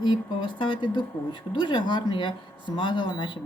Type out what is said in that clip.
І поставити в духовочку. Дуже гарно я змазала наші.